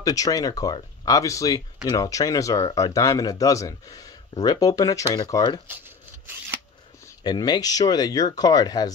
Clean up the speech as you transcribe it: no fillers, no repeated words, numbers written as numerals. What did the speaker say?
The trainer card. Obviously, you know, trainers are a dime and a dozen. Rip open a trainer card and make sure that your card has